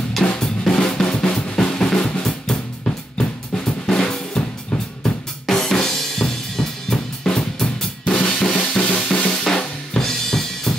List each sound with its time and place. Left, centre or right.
0.4 s drum: left
2.5 s drum kit: left
8.2 s drum kit: left
8.7 s drum: left
9.3 s drum kit: centre